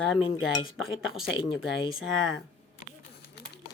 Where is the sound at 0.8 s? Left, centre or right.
Left.